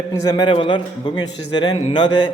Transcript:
Hepinize merhabalar. Bugün sizlere Nade.